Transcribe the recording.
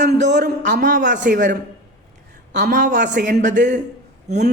மாதந்தோறும் அமாவாசை வரும். அமாவாசை என்பது முன்.